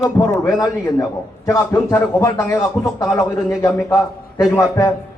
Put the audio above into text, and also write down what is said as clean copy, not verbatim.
포를 왜 날리겠냐고. 제가 경찰에 고발당해가 구속당하려고 이런 얘기합니까? 대중 앞에?